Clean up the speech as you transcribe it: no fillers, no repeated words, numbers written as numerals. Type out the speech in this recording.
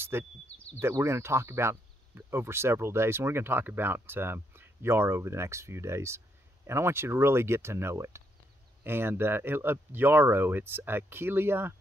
That we're going to talk about over several days, and we're going to talk about yarrow over the next few days. And I want you to really get to know it. And yarrow, it's Achillea